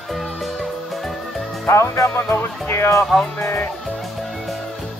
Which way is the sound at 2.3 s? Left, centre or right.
Left.